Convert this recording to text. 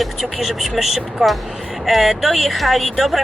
Kciuki, żebyśmy szybko dojechali. Dobra.